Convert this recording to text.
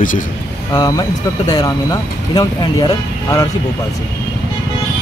मैं inspector Dayaram Meena, 11th NDRF RRC Bhopal से।